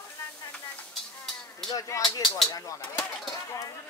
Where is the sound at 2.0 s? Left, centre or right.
Centre.